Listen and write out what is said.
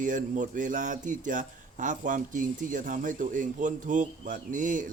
ยรหมดเวลาที่จะหาความจริงที่จะทำให้ตัวเองพ้นทุกข์บัดนี้